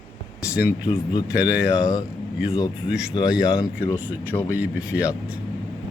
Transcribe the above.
Mersin tuzlu tereyağı 133 lira yarım kilosu, çok iyi bir fiyat.